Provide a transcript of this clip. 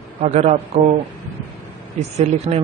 अगर आपको इससे लिखने।